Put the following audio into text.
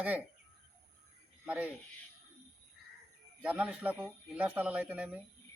అలాగే మరి జర్నలిస్టులకు ఇళ్ల స్థలాలు అయితేనేమి,